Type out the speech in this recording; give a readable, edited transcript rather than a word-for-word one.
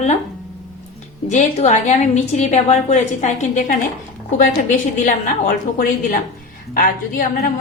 যেহেতু আগে আমি মিছরি ব্যবহার করেছি তাই কিন্তু এখানে খুব একটা বেশি দিলাম না, অল্প করেই দিলাম। আর যদি আপনারা